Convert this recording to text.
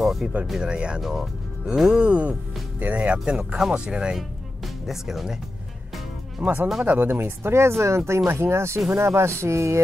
ピーポーピーじゃないや、うーってね、やってんのかもしれないですけどね。まあそんなことはどうでもいいです。とりあえず、今東船橋。